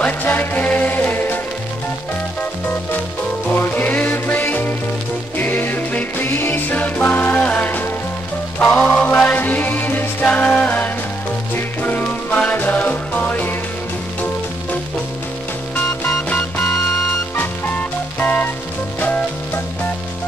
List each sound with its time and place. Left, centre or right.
0.0 s music: left
3.4 s music: left
15.7 s music: centre
18.2 s music: left
18.9 s sizzle: centre